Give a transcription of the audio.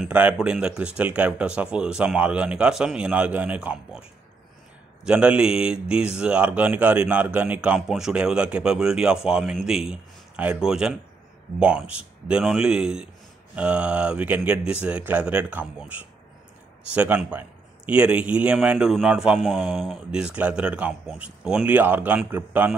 Trapped in the crystal cavities of some organic or some inorganic compounds. Generally, these organic or inorganic compounds should have the capability of forming the hydrogen bonds. Then only we can get these clathrate compounds. Second point, here helium and do not form these clathrate compounds. Only argon, krypton